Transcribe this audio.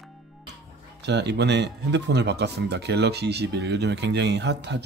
자, 이번에 핸드폰을 바꿨습니다. 갤럭시 21. 요즘에 굉장히 핫하죠.